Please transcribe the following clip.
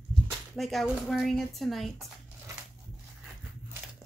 Like I was wearing it tonight.